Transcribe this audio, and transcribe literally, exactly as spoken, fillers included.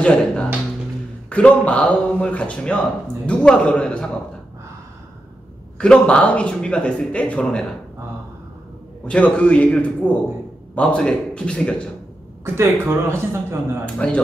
가져야 된다. 음. 그런 마음을 갖추면 네. 누구와 결혼해도 상관없다. 아. 그런 마음이 준비가 됐을 때 결혼해라. 아. 제가 그 얘기를 듣고 네. 마음속에 깊이 새겼죠. 그때 결혼하신 상태였나요? 아니면? 아니죠.